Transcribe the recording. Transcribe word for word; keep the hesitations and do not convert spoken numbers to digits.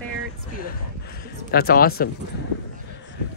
There, it's beautiful. That's awesome.